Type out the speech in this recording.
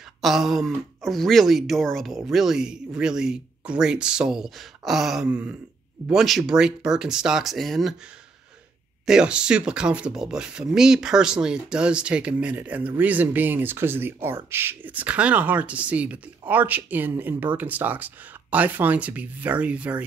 Really durable, really, really great sole. Once you break Birkenstocks in, they are super comfortable. But for me personally, it does take a minute. And the reason being is because of the arch. It's kind of hard to see, but the arch in Birkenstocks, I find to be very, very